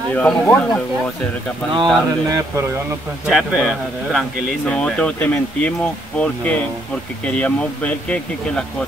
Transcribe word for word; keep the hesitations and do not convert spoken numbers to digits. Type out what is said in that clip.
Como vos, No, René, pero yo no pensé Chepe, que fuera a hacer eso. Tranquilícese. Nosotros te mentimos porque, No. porque queríamos ver que, que, que las cosas.